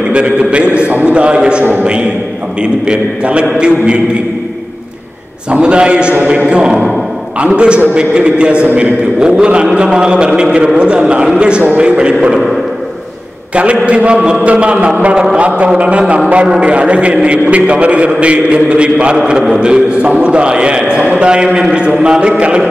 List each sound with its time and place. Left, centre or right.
0.1 s a man's voice: right
1.6 s a man's voice: right
2.6 s a man's voice: right
5.5 s a man's voice: right
13.8 s a man's voice: right
21.0 s a man's voice: right
21.3 s a man's voice: centre